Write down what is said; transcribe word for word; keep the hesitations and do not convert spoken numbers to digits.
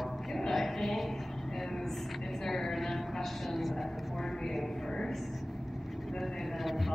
You know what I think is if there are enough questions at the board meeting first, that they then